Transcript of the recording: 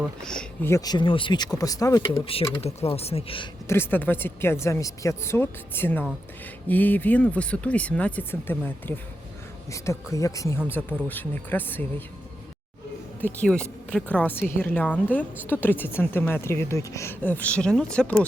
Якщо в нього свічку поставити, взагалі буде класний. 325 замість 500 ціна. І він в висоту 18 см. Ось такий, як снігом запорошений, красивий. Такі ось прикраси, гірлянди, 130 см йдуть в ширину. Це просто.